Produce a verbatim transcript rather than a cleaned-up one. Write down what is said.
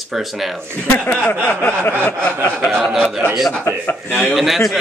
Personality. We all know those. And that's